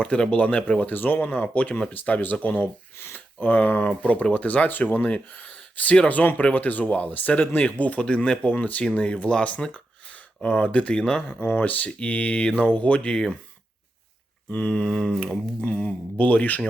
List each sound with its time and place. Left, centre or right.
0.0 s speech: centre; by 1.2 s left
1.2 s speech: left
9.6 s a sound: centre
10.4 s speech: left
11.3 s speech: left; by 13.3 s centre
14.5 s a sound: left
15.6 s speech: left